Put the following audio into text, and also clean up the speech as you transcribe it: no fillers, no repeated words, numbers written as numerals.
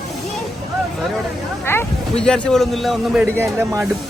വിചാരിച്ച പോലെ ഒന്നുമില്ല, ഒന്നും പേടിക്കാനില്ല. മടുപ്പ്.